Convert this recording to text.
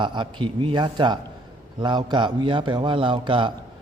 อักขิวิยะจะ ลาวกะวิยะแปลว่าลาวกะ